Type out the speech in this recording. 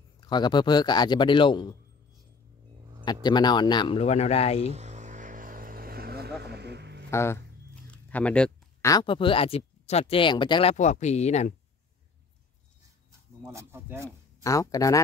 ข้อยก็เผลอๆ ก็อาจจะบ่ได้ลง อาจจะมานอนนำหรือว่าแนวใด เออ ถ้ามาดึก เอ้า เผลอๆ อาจสิสอดแจ้งบ่จักแล้วพวกผีนั่น มึงหมอลำสอดแจ้ง เอ้า ก็แนวนั้น